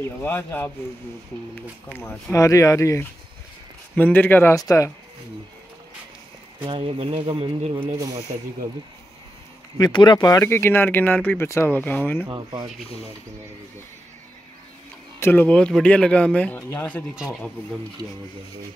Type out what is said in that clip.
आवाज आप मतलब कम आती। आ रही है। मंदिर का रास्ता है। यहाँ ये बनेगा मंदिर, बनेगा माता जी का भी। ये पूरा पहाड़ के किनारे किनारे पे बसा हुआ गाँव है ना। हाँ, पहाड़ के किनारे किनारे भी। चलो बहुत बढ़िया लगा हमें। हाँ, यहाँ से दिखाओ अब गम की आवाज।